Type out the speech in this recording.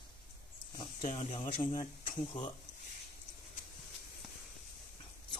这样两个绳圈重合。